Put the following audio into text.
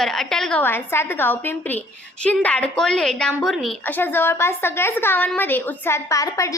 अटलगव्हाण, सातगाव, पिंपरी, शिंदाड, कोल्हे, डांभुर्णी अशा जवळपास सगळ्याच गावांमध्ये उत्साहात पार पडला.